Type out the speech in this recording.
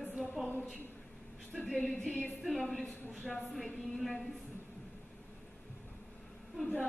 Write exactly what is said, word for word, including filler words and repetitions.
Злополучен, что для людей я становлюсь ужасной и ненавистной. Да.